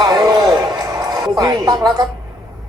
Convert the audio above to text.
โอ้ ฝ่ายตั้งรับครับ